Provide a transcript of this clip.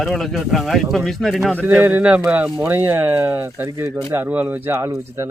அருவாள் வச்சு வெட்டுறாங்க. இப்போ மிஷினரினா வந்துருச்சு. மிஷினரினா முனைய தறிக்கிறதுக்கு வந்து அருவாள் வச்சு ஆள் வச்சு தான்.